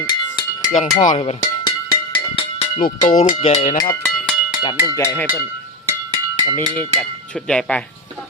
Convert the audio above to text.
เครื่องห่อเลยบัดนี้ ลูกโตลูกใหญ่นะครับ จัดลูกใหญ่ให้เพิ่น วันนี้จัดชุดใหญ่ไป